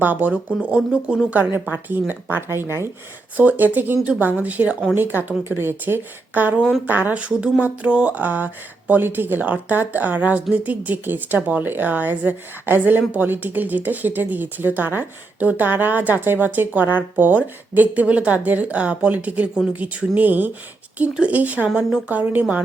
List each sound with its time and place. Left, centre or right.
0.0 s speech: right
0.7 s speech: centre
1.7 s speech: right
3.3 s speech: right
6.6 s speech: centre
6.8 s speech: right